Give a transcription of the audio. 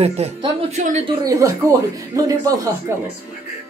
Та ну чого не дурила, Коль, ну не балакала.